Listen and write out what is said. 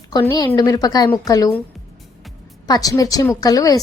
కొన్ని ఎండుమిరపకాయ ముక్కలు, పచ్చిమిర్చి ముక్కలు.